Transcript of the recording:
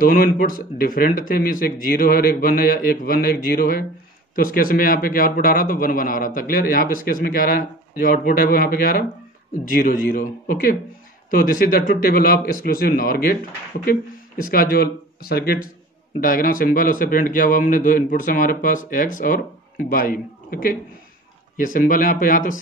दोनों inputs different थे, means एक 0 है और एक 1 है, या एक 1 है एक 0 है, तो उस केस में यहाँ पे क्या आउटपुट आ रहा था, 1 1 आ रहा था। क्लियर। यहाँ पे इस केस में क्या आ रहा है, जो आउटपुट है वो यहाँ पे क्या आ रहा है, 0 0। ओके, तो this is the truth table of exclusive NOR gate. Okay, इसका जो circuit diagram symbol है उसे प्रिंट किया हुआ हमने, दो इनपुट्स हमारे पास एक्स और वाई। ओके, ये सिंबल यहाँ पे यहाँ तक।